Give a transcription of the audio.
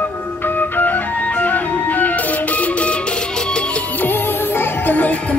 내가.